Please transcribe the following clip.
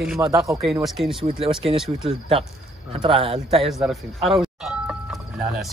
المذاق وكاين واش كاين شوية، واش كاينه شوية اللذة، حيت راه اللذة يصدر الفيلم. لا لا.